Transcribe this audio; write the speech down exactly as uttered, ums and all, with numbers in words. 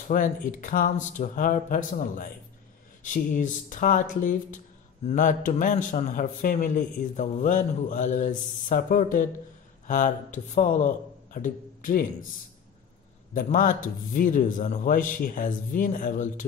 When it comes to her personal life, she is tight-lipped, not to mention her family is the one who always supported her to follow her dreams. That might be reason why she has been able to.